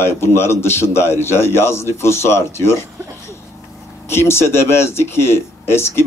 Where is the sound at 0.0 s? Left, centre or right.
Left.